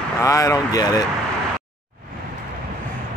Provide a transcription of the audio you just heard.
I don't get it.